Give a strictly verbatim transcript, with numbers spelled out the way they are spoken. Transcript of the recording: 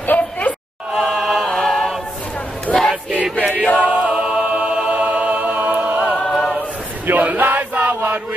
If this Let's keep it yours. Your lives are what we.